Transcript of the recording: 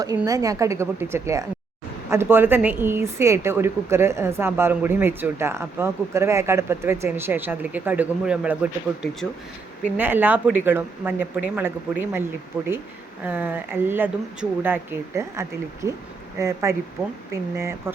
ഇന്ന് ഞാൻ കടുക് പൊട്ടിച്ചിട്ടില്ല. അതുപോലെ തന്നെ ഈസി ആയിട്ട് ഒരു കുക്കർ സാമ്പാറും കൂടി വെച്ചു കേട്ടോ. അപ്പോൾ കുക്കർ വേഗം അടുപ്പത്ത് വെച്ചതിന് ശേഷം അതിലേക്ക് കടുകും മുഴുവൻ മുളകും ഇട്ട് പൊട്ടിച്ചു. പിന്നെ എല്ലാ പൊടികളും മഞ്ഞൾപ്പൊടി, മുളക് പൊടി, മല്ലിപ്പൊടി എല്ലാതും ചൂടാക്കിയിട്ട് അതിലേക്ക് പരിപ്പും പിന്നെ.